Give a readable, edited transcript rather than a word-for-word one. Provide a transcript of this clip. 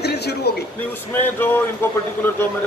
खरीद शुरू होगी? नहीं, उसमें जो इनको पर्टिकुलर जो मेरे।